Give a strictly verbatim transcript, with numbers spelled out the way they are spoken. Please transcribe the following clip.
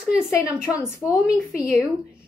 Masculine is saying, I'm transforming for you.